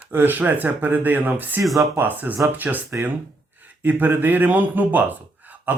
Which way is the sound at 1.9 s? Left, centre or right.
Right.